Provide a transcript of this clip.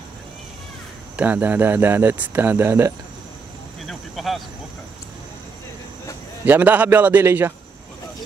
Entendeu? O pipa rasgou, cara. Já me dá a rabiola dele aí já.